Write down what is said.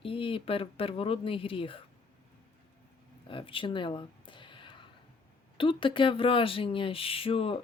І первородний гріх вчинила. Тут таке враження, що